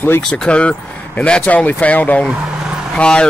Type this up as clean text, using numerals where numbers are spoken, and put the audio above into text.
Leaks occur, and that's only found on higher